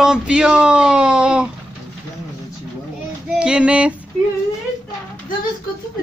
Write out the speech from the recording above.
Rompió. ¿Quién es? Violeta. ¿Sabes cuánto me